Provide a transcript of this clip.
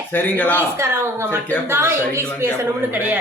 சரிங்களா? இங்கிலீஷ்காரவங்க மட்டும்தான் இங்கிலீஷ் பேசணும்னு கிடையாது.